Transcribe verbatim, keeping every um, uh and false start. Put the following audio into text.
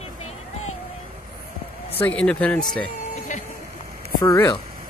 It's like Independence Day. For real.